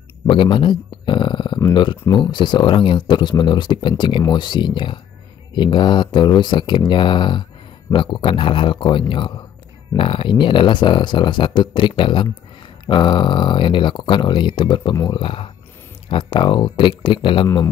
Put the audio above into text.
Bagaimana menurutmu seseorang yang terus-menerus dipancing emosinya hingga terus akhirnya melakukan hal-hal konyol? Nah, ini adalah salah satu trik dalam yang dilakukan oleh YouTuber pemula, atau trik-trik dalam.